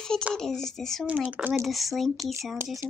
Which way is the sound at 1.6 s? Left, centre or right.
Centre.